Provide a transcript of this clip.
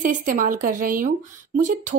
इस्तेमाल कर रही हूँ। मुझे।